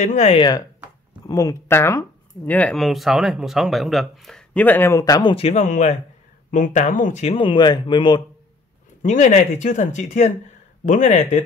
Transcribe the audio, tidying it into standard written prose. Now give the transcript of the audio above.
Đến ngày mùng 8, như vậy mùng 6 này, mùng 6, mùng 7 không được. Như vậy ngày mùng 8, mùng 9 và mùng 10. Mùng 8, mùng 9, mùng 10, 11. Những ngày này thì chư thần trị thiên. 4 ngày này tế.